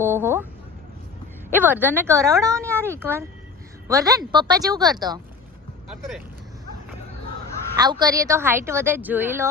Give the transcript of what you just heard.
ઓહો, એ વર્ધનને કરાવડાવો ને યાર એકવાર. વર્ધન, પપ્પા જેવું કરતો. આવું કરીએ તો હાઈટ વધે, જોઈ લો.